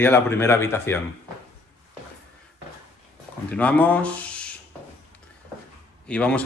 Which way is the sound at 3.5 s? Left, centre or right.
Centre.